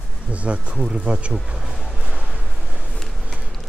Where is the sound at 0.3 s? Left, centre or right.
Right.